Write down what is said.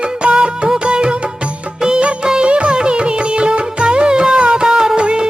புகழும் இயற்கை வடிவினிலும் கல்லாதார்.